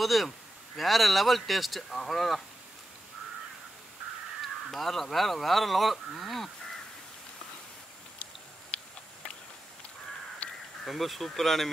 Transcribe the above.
போது வேற level taste. அவ்வளோதான், வேற வேற வேற லெவல். ரொம்ப சூப்பரான.